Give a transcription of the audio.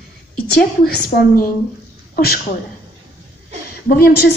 I ciepłych wspomnień o szkole. Bowiem przez